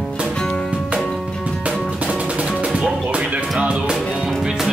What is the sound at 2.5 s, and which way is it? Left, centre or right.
Music, centre.